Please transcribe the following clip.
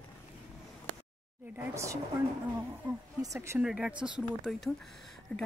Red हॅट्सची पण ही section red हॅटचं सुरू होतो इथून.